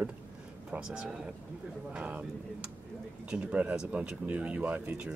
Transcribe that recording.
Processor in it. Gingerbread has a bunch of new UI features.